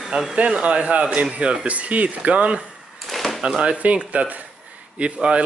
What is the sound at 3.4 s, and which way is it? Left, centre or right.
Speech, right.